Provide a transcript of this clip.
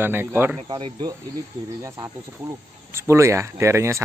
Ekor. Ekor induk ini dirinya 110. 10 ya, DR-nya.